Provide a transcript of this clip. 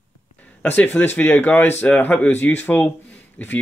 That's it for this video, guys. I hope it was useful. If you